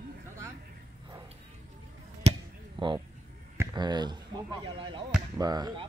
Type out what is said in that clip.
1 2 3.